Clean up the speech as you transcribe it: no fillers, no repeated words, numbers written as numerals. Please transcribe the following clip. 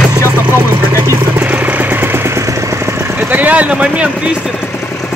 Сейчас попробуем прокатиться. Это реально момент истины.